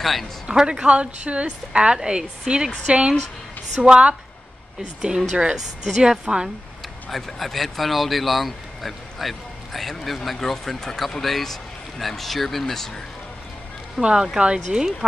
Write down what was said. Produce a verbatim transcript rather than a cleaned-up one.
Kinds. Horticulturist at a seed exchange swap is dangerous. Did you have fun? I've, I've had fun all day long. I've, I've, I haven't been with my girlfriend for a couple days, and I'm sure been missing her. Well, golly gee.